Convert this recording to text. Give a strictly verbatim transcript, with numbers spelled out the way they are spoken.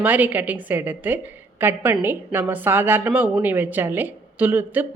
மாதிரி கட்டிங்ஸ் எடுத்து கட் பண்ணி நம்ம சாதாரணமாக ஊனி வச்சாலே துளுர்த்து.